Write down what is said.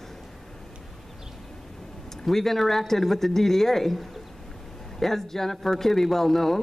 We've interacted with the DDA, as Jennifer Kibbe well